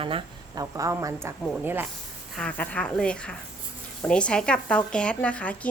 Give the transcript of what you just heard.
นะ เราก็เอามันจากหมูนี่แหละ ทากระทะเลยค่ะ วันนี้ใช้กับเตาแก๊สนะคะ